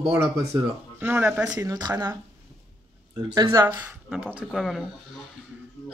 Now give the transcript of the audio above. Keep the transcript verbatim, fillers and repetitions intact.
Bon, on l'a passé là. Non, on l'a passé, notre Anna. Elsa. Elsa, pff, n'importe quoi, maman.